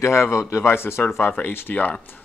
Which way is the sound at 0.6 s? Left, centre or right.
Left.